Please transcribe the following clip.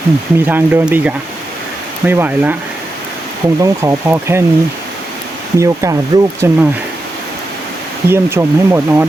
มีทางเดินไปอีกอะ ไม่ไหวละ คงต้องขอพอแค่นี้ มีโอกาสลูกจะมา เยี่ยมชมให้หมดอ๋อ